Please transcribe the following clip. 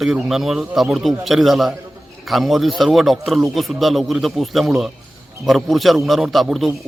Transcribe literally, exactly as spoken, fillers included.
की रुग्णांवर ताबडतोब उपचारही झाला. खामगावातील सर्व डॉक्टर लोकंसुद्धा लवकर इथं पोचल्यामुळं भरपूरशा रुग्णांवर ताबडतोब.